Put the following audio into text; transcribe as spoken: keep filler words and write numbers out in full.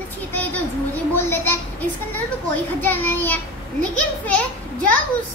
चीता ये तो झूठ ही बोल देता है, इसके अंदर तो कोई खजाना नहीं है। लेकिन फिर जब उस।